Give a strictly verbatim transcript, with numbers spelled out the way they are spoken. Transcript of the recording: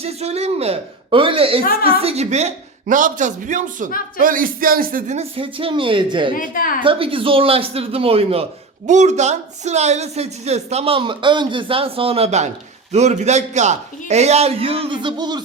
Şey söyleyeyim mi? Öyle eskisi gibi ne yapacağız biliyor musun? Ne yapacağız? Böyle isteyen istediğini seçemeyecek. Neden? Tabii ki zorlaştırdım oyunu. Buradan sırayla seçeceğiz, tamam mı? Önce sen, sonra ben. Dur bir dakika. İyi. Eğer yıldızı bulursan.